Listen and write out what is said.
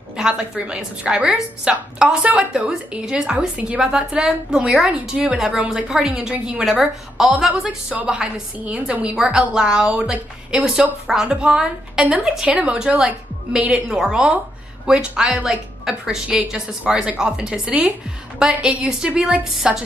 Had like 3 million subscribers. So also at those ages, I was thinking about that today. When we were on YouTube and everyone was like partying and drinking, whatever, all of that was like so behind the scenes and we weren't allowed, like it was so frowned upon. And then like Tana Mongeau like made it normal, which I like appreciate just as far as like authenticity. But it used to be like such a